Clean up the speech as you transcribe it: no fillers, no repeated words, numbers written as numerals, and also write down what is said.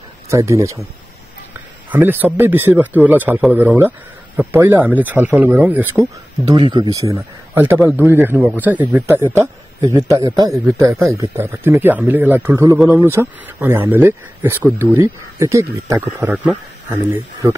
चाहिँ दिनेछौँ। हामीले सबै विषयवस्तुहरूलाई छलफल गरौँला र पहिला हामीले छलफल गरौँ यसको दूरीको विषयमा। अहिले तपाईँले दूरी देख्नुभएको छ, एक भित्ता यता, एक भित्ता यता, एक भित्ता यता, एक भित्ता यता, किनकि हामीले यसलाई ठुल्ठुलो बनाउनु छ अनि हामीले यसको दूरी एक एक भित्ताको फरकमा हामीले।